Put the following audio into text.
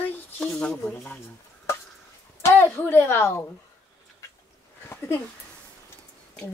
ए फुरे बाउ।